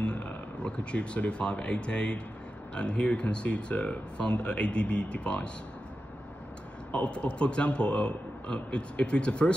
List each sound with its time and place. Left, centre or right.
0.0 s speech: left
6.9 s speech: left